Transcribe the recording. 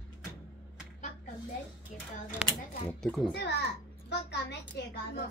バカめっていう画像だから。持ってくんだ。実はバカめっていう画像。